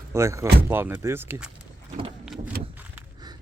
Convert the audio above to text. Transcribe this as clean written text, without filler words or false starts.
Легкосплавні диски.